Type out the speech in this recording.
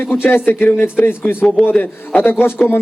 Честь, керівник Стрийської свободи, а також командир.